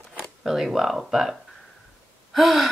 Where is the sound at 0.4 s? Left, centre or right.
Centre.